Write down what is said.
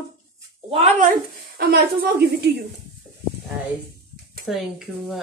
R1 I might as well give it to you. I thank you.